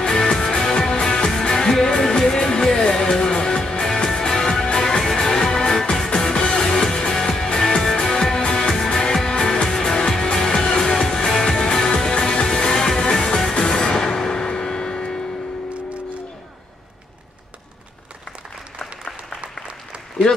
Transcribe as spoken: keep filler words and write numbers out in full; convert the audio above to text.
Yeah, yeah, yeah. 以上。